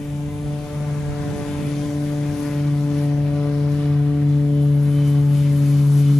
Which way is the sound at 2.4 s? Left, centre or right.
Centre.